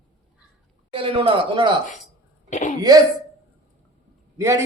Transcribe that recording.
গেলেন ওনারা। ইয়েস।